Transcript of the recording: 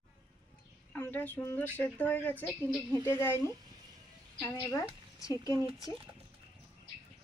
আমটা সুন্দর সেদ্ধ হয়ে গেছে, কিন্তু ঘেঁটে যায়নি। আমি এবার ছেঁকে নিচ্ছি।